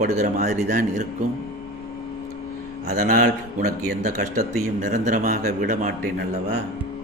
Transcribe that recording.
படுகிற மாதிரி தான் இருக்கும். அதனால் உனக்கு எந்த கஷ்டத்தையும் நிரந்தரமாக விட மாட்டேன் அல்லவா?